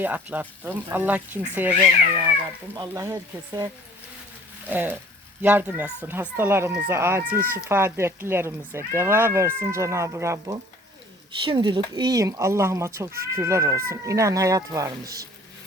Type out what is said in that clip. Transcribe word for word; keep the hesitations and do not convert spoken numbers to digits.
Atlattım. Allah kimseye verme ya Rabbim. Allah herkese e, yardım etsin. Hastalarımıza acil şifa, dertlilerimize deva versin Cenab-ı Rabbim. Şimdilik iyiyim. Allah'ıma çok şükürler olsun. İnan hayat varmış.